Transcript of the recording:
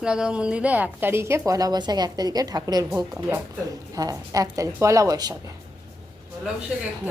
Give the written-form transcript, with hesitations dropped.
মন্দিরে 1 তারিখে, পয়লা বৈশাখ 1 তারিখে ঠাকুরের ভোগ আমরা। হ্যাঁ, 1 তারিখ পয়লা বৈশাখে। পয়লা বৈশাখ।